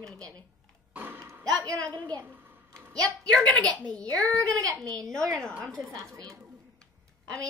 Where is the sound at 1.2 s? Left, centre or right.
Right.